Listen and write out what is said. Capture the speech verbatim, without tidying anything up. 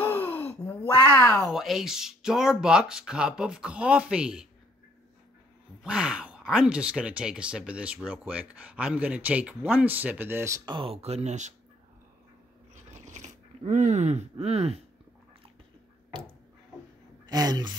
Wow, a Starbucks cup of coffee. Wow, I'm just gonna take a sip of this real quick. I'm gonna take one sip of this. Oh, goodness. Mmm, mmm. And